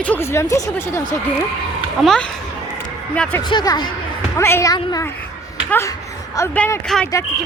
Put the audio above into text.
Çok üzülüyorum. Keşke başa dönsek diyorum. Ama yapacak bir şey yok yani. Ama eğlendim yani. Ah, abi ben kaydıraktaki.